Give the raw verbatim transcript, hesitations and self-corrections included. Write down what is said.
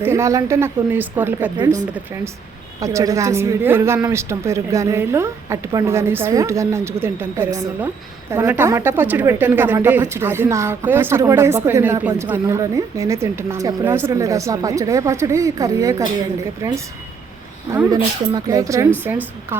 తినాలంటే నాకు నీసు కూరలు పెద్ద ఇది ఉండదు ఫ్రెండ్స్. పచ్చడి కానీ పెరుగు అన్నం ఇష్టం, పెరుగు కానీ అరటిపండు కానీ స్వీట్ కానీ నంచుకు తింటాను పెరుగన్నంలో. మొన్న టమాటా పచ్చడి పెట్టాను కదండి, అది నాకు పచ్చడి కూడా వేసుకు తిన్నాను కొంచెం అన్నంలోని. నేనే తింటున్నాను. చెప్పనవసరం లేదు అసలు. ఆ పచ్చడే పచ్చడి, కర్రీయే కర్రీ అండి. ఫ్రెండ్స్, నా వీడియో నచ్చితే మాకు లైక్ చేయండి ఫ్రెండ్స్.